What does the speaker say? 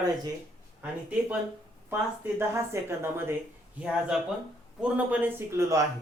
काढायचे आणि ते पण 5 ते 10 सेकंदामध्ये, हे आज आपण पूर्णपणे शिकलेलो आहे.